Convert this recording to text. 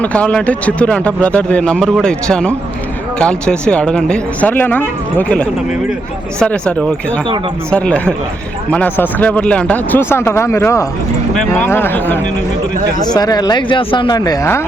కావాలంటే చిత్తూరు అంట బ్రదర్ది నంబర్ కూడా ఇచ్చాను, కాల్ చేసి అడగండి. సర్లేనా? ఓకేలే, సరే సరే ఓకే సర్లే. మన సబ్స్క్రైబర్లే అంట, చూస్తా అంటారా మీరు? సరే, లైక్ చేస్తా ఉండండి.